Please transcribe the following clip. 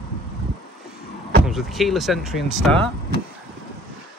Comes with keyless entry and start.